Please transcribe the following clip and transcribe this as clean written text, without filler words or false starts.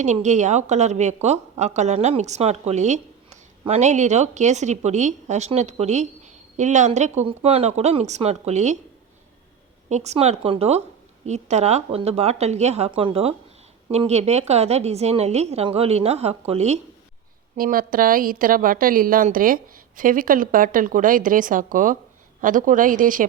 ನಿಮಗೆ ಯಾವ ಕಲರ್ ಬೇಕೋ ಆ ಕಲರ್ನ ಮಿಕ್ಸ್ ಮಾಡ್ಕೊಳ್ಳಿ. ಮನೇಲಿರೋ ಕೇಸರಿ ಪುಡಿ, ಅರಿಶಿನದ ಪುಡಿ, ಇಲ್ಲ ಅಂದರೆ ಕುಂಕುಮನ ಕೂಡ ಮಿಕ್ಸ್ ಮಾಡ್ಕೊಳ್ಳಿ. ಮಿಕ್ಸ್ ಮಾಡಿಕೊಂಡು ಈ ಥರ ಒಂದು ಬಾಟಲ್ಗೆ ಹಾಕ್ಕೊಂಡು ನಿಮಗೆ ಬೇಕಾದ ಡಿಸೈನಲ್ಲಿ ರಂಗೋಲಿನ ಹಾಕ್ಕೊಳ್ಳಿ. ನಿಮ್ಮ ಹತ್ರ ಈ ಥರ ಬಾಟಲ್ ಇಲ್ಲ ಅಂದರೆ ಫೆವಿಕಾಲ್ ಬಾಟಲ್ ಕೂಡ ಇದ್ದರೆ ಸಾಕು, ಅದು ಕೂಡ ಇದೇ ಶೇಪ್.